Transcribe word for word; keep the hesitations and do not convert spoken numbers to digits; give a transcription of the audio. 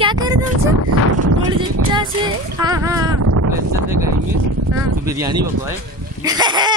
क्या कर रहे थे हमसे? बड़े से। हाँ हाँ से गई हाँ। बिरयानी पकवाए।